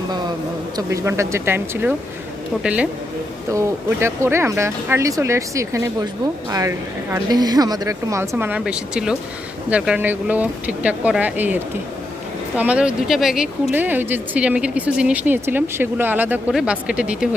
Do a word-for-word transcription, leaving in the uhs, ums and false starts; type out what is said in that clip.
চব্বিশ ঘন্টার যে টাইম ছিল হোটেলে, তো ওইটা করে আমরা আর্লি চলে আসছি, এখানে বসবো। আর আর্লি আমাদের একটু মাল সামান বেশি ছিল, যার কারণে এগুলো ঠিকঠাক করা এই আর কি। তো আমাদের ওই দুইটা ব্যাগে খুলে ওই যে সিরামিকের কিছু জিনিস নিয়েছিলাম, সেগুলো আলাদা করে বাস্কেটে দিতে।